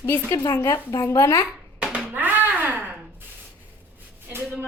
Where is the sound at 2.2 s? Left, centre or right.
Right.